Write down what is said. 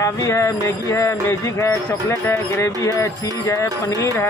है, मैगी है, मैजिक है, चॉकलेट है, ग्रेवी है, चीज़ है, पनीर है।